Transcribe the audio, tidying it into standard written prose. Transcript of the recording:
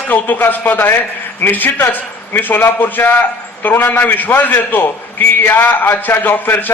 कौतुकास्पद आहे. निश्चितच मी सोलापूरच्या तरुणांना विश्वास देतो की या आजच्या जॉब फेअरच्या.